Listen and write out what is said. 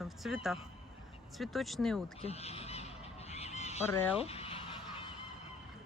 В цветах. Цветочные утки. Орел.